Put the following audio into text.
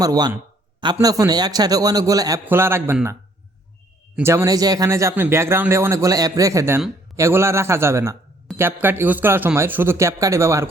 Number 1, আপনার ফোনে একসাথে অনেকগুলো অ্যাপ খোলা রাখবেন না। যেমন এই যে এখানে যে আপনি ব্যাকগ্রাউন্ডে অনেকগুলো অ্যাপ রেখে দেন, এগুলা রাখা যাবে না। ক্যাপকাট ইউজ করার সময় শুধু ক্যাপকাটই ব্যবহার।